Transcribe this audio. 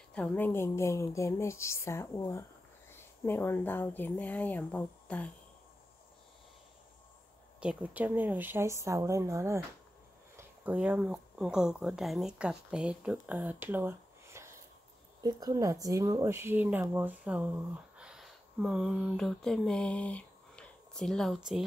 Thaum mej nkees nkees ces mej tsis xav ua, mej ua ntau ces mej haj yam npau taws. Ces kuv coj mej los saib xaus li no na. Kuv yuav mus nqus kuv daim me kas pev dlua. Wb khub nam txiv mus ua si nram Vauv Xaus, mus nrug tej me txiv laus txiv.